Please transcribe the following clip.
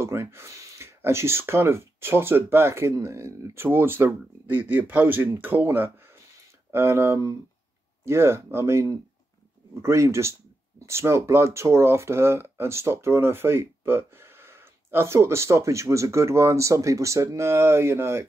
Green, and she's kind of tottered back in towards the opposing corner, and yeah, I mean, Green just smelt blood, tore after her and stopped her on her feet. But I thought the stoppage was a good one. Some people said, no, you know, it